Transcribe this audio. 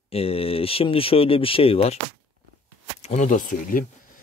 Şimdi şöyle bir şey var. Onu da söyleyeyim.